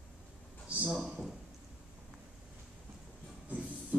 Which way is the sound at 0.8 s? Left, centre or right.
Centre.